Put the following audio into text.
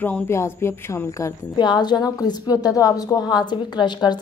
Brown प्याज भी आप शामिल कर देना। प्याज जो है ना क्रिस्पी होता है तो आप इसको हाथ से भी क्रश कर।